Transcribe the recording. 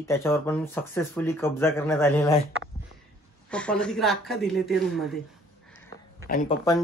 त्याच्यावर पण सक्सेसफुली कब्जा करण्यात आलेला आहे. पप्पाला तिकडे अख्खा दिले ते रूम मध्ये. आणि पप्पां.